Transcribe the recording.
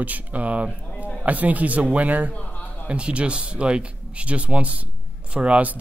I think he's a winner, and he just wants for us.